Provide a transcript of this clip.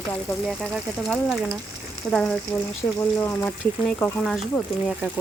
আলু কাবলি একা একা খেতে ভালো লাগে না। তো দাদাভাইকে বললাম, সে বললো আমার ঠিক নেই কখন আসবো, তুমি একা।